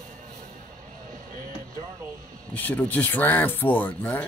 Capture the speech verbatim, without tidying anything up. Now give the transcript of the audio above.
And Darnold. You should have just ran for it, man.